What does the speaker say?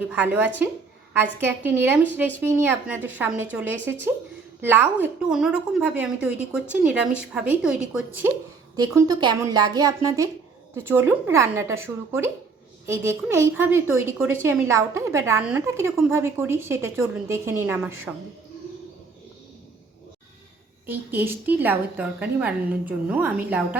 ভালো আছেন। আজকে একটি নিরামিষ রেসিপি নিয়ে আপনাদের সামনে চলে এসেছি। লাউ একটু অন্যরকমভাবে আমি তৈরি করছি, নিরামিষভাবেই তৈরি করছি। দেখুন তো কেমন লাগে আপনাদের। তো চলুন রান্নাটা শুরু করি। এই দেখুন, এইভাবে তৈরি করেছি আমি লাউটা। এবার রান্নাটা কীরকমভাবে করি সেটা চলুন দেখে নিন আমার সঙ্গে। এই টেস্টি লাউয়ের তরকারি বানানোর জন্য আমি লাউটা